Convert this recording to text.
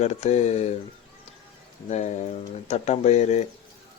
அடுத்து இந்த தட்டாம்பயிறு.